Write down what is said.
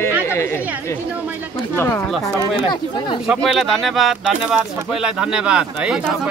ल सबैलाई धन्यवाद, धन्यवाद, सबैलाई धन्यवाद है।